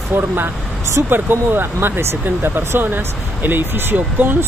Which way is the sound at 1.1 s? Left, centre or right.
Right.